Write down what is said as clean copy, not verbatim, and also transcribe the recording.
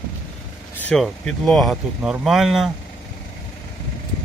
Все, підлога тут нормальна.